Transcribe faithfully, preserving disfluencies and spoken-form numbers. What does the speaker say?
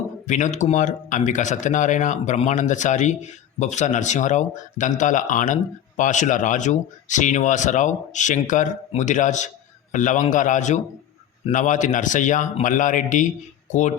వినోద్ కుమార్, అంబికా సత్యనారాయణ, బ్రహ్మానందచారి, బొప్స నరసింహారావు, దంతాల ఆనంద్, పాషుల రాజు, శ్రీనివాసరావు, శంకర్ ముదిరాజ్, లవంగరాజు, నవాతి నర్సయ్య, మల్లారెడ్డి, కోటి.